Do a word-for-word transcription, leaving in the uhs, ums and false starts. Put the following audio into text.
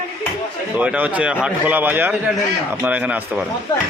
তো এটা হচ্ছে হাটখোলা বাজার, আপনারা এখানে আসতে পারেন।